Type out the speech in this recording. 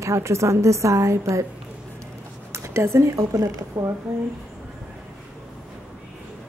Couch was on this side, but doesn't it open up the floor plan?